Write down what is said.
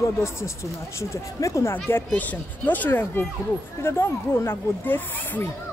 All those things to una children. Make una get patient. No children go grow. If they don grow, una go dey free.